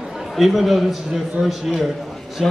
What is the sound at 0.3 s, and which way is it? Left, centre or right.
A man's voice, centre.